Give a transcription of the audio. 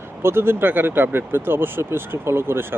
প্রতিদিন টাকা rate update পেতে অবশ্যই পেজটি ফলো করে।